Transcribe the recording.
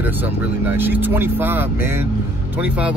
Her something really nice. She's 25, man. 25.